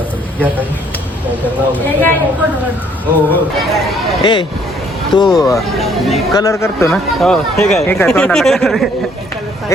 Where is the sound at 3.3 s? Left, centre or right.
Centre.